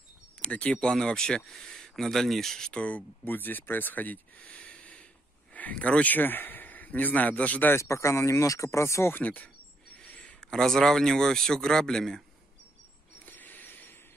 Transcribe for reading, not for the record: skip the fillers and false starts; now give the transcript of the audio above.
Какие планы вообще на дальнейшее, что будет здесь происходить. Короче, не знаю, дожидаюсь, пока она немножко просохнет. Разравниваю все граблями.